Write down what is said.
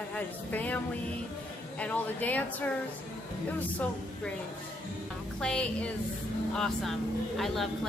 Had his family and all the dancers. It was so great. Clay is awesome. I love Clay.